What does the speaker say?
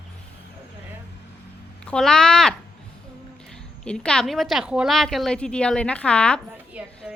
โคราช หินกาบนี่มาจากโคราชกันเลยทีเดียวเลยนะครับ ละเอียดเลย